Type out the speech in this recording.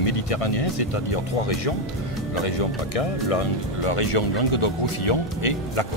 Méditerranéen, c'est-à-dire trois régions, la région PACA, la région Languedoc-Roussillon et la Corse.